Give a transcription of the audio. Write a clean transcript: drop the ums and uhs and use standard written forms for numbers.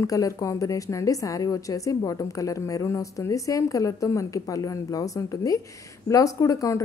Colour combination అండి. శారీ వచ్చేసి bottom colour maroon వస్తుంది. సేమ్ కలర్తో మనకి పళ్ళు అండ్ బ్లౌజ్ ఉంటుంది. బ్లౌజ్ కూడా.